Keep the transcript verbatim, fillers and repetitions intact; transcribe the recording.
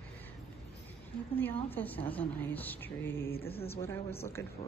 Even the office has a nice tree. This is what I was looking for.